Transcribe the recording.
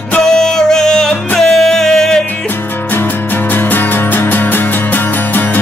Nora May.